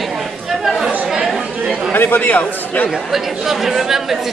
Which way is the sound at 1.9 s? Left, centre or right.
Left.